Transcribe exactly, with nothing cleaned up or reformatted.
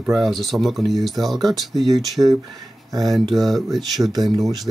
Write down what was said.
Browser, so I'm not gonna use that. I'll go to the YouTube and uh, it should then launch the